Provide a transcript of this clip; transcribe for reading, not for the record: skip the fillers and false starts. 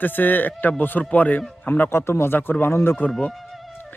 একটা বছর পরে আমরা কত মজা করব, আনন্দ করব।